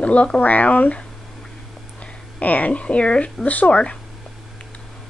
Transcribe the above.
Look around, and here's the sword.